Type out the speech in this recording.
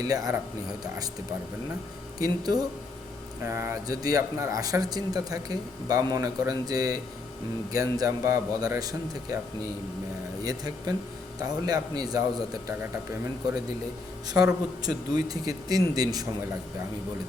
আর আপনি হয়তো আসতে পারবেন না। কিন্তু যদি আপনার আসার চিন্তা থাকে বা মনে করেন যে গ্যাঞ্জাম বা বদারেশন থেকে আপনি ইয়ে থাকবেন, তাহলে আপনি জাওয়াজাতের টাকাটা পেমেন্ট করে দিলে সর্বোচ্চ 2 থেকে 3 দিন সময় লাগবে, আমি বলে।